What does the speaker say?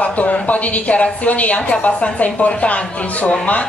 Fatto un po' di dichiarazioni anche abbastanza importanti, insomma.